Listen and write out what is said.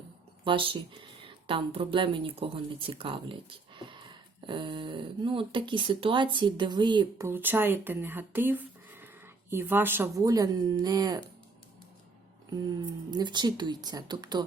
Ваші там проблеми нікого не цікавлять. Ну, от такі ситуації, де ви получаєте негатив, і ваша воля не вчитується. Тобто.